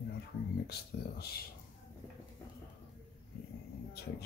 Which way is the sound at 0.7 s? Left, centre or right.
Left.